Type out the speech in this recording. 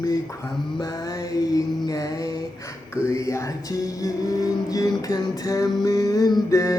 มีความหมายยังไง ก็อยากจะยืนข้างเธอเหมือนเดิม